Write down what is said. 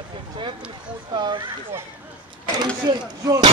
4 puta 8. Jos.